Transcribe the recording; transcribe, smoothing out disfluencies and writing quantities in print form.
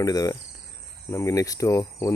ನಮಗೆ ನೆಕ್ಸ್ಟು ಒಂದು.